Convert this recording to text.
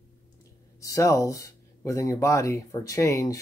Cells within your body for change.